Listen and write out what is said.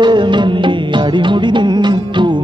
മെല്ലെ അടിമുടി നിൻ.